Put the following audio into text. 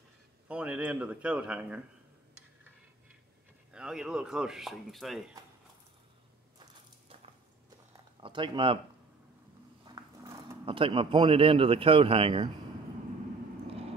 Pointed end of the coat hanger. I'll get a little closer so you can see. I'll take my pointed end of the coat hanger.